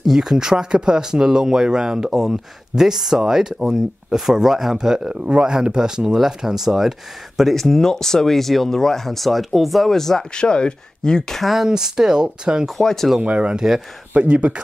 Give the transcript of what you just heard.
You can track a person a long way round on this side, for a right-handed person on the left-hand side, but it's not so easy on the right-hand side. Although, as Zach showed, you can still turn quite a long way around here, but you